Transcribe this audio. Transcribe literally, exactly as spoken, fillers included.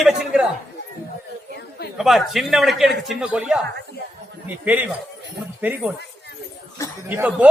வச்சிருக்கிற அப்பா, சின்னவனுக்கு எனக்கு சின்ன கோழியா? நீ பெரியவன், உனக்கு பெரிய கோழி. இப்ப.